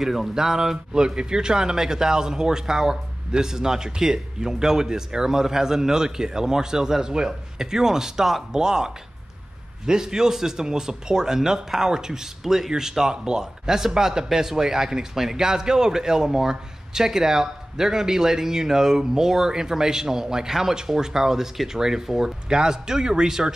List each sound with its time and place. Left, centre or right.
0.0 s speech: centre